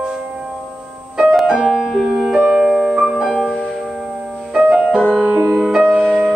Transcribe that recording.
(no speech)